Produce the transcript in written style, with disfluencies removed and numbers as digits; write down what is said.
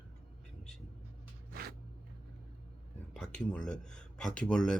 병신. 바퀴벌레.